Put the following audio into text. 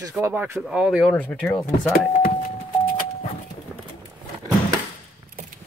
This glove box with all the owner's materials inside.